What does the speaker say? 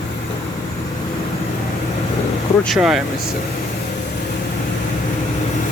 Кручаємося.